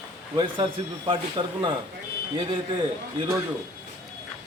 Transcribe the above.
YSRCP party తరఫున ఏదైతే ఈరోజు